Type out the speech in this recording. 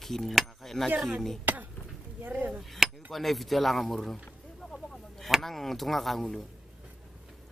Nakini. Ngesi kona efitelo ngamor. Kona ngitunga kangulu.